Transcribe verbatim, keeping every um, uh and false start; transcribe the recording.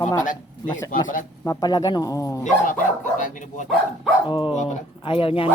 Mapalag. Hindi, Mas, mas, mapalag. Mapalag ano, oo. Hindi, mapalag. Pag binubuhat ko. Oo, ayaw niya.